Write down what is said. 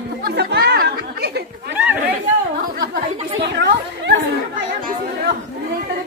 Isa pa! Bisiro! Bisiro kaya, bisiro.